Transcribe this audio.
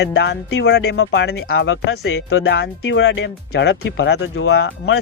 દાંતીવાડા ડેમમાં પાણીની આવક થશે તો દાંતીવાડા ડેમ ઝડપથી ભરાતો જોવા મળશે.